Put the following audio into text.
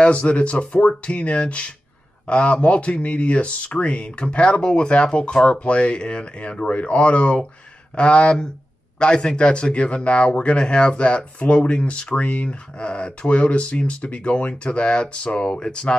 That it's a 14-inch multimedia screen compatible with Apple CarPlay and Android Auto. I think that's a given now. We're going to have that floating screen. Toyota seems to be going to that, so it's not